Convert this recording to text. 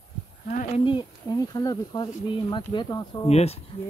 Any color because we must wait also. Yes.